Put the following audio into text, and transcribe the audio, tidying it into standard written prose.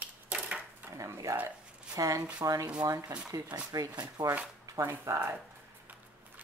And then we got 10, 21, 22, 23, 24, 25.